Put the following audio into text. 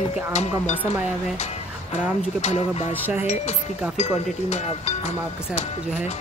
क्योंकि आम का मौसम आया हुआ है और आम जो कि फलों का बादशाह है, इसकी काफ़ी क्वांटिटी में हम आपके साथ जो है।